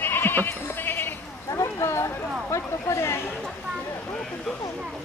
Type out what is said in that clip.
Szarlotka, chodź po korek.